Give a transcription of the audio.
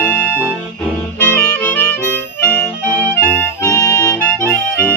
(no speech)